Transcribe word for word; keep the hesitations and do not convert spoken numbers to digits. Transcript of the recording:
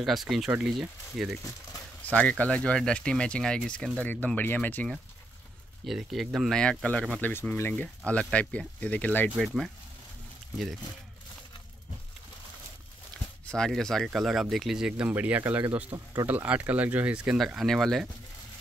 का स्क्रीनशॉट लीजिए। ये देखिए सारे कलर जो है डस्टी मैचिंग आएगी इसके अंदर, एकदम बढ़िया मैचिंग है। ये देखिए एकदम नया कलर मतलब इसमें मिलेंगे अलग टाइप के। ये देखिए लाइट वेट में, ये देखिए सारे के सारे कलर आप देख लीजिए, एकदम बढ़िया कलर है दोस्तों। टोटल आठ कलर जो है इसके अंदर आने वाले हैं।